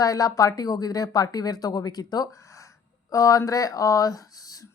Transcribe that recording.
ಎಲ್ಲ ಪಾರ್ಟಿಗೆ ಹೋಗಿದ್ರೆ ಪಾರ್ಟಿ ವೇರ್ ತೊಗೋಬೇಕಿತ್ತು. ಅಂದರೆ.